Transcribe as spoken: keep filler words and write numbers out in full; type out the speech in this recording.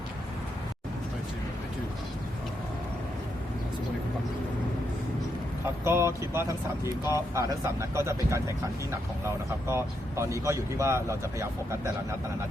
チームができるか、あーそこにかかっていると思います。 ครับก็คิดว่าทั้ง สาม ทีมก็อ่าทั้ง สาม นัดก็จะเป็นการแข่งขันที่หนักของเรานะครับ ก็ตอนนี้ก็อยู่ที่ว่าเราจะพยายามโฟกัสแต่ละนัดแต่ละนัด。